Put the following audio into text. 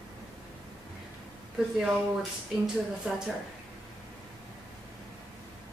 Put the old woods into the setter.